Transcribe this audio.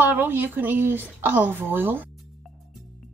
Bottle, you can use olive oil.